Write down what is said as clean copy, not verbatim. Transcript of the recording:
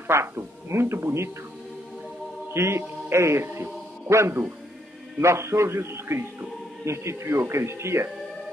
Fato muito bonito que é esse. Quando Nosso Senhor Jesus Cristo instituiu a Eucaristia,